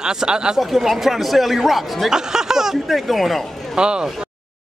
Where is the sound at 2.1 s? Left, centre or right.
Centre.